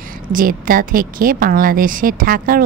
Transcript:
Jeddah থেকে বাংলাদেশে ঢাকার।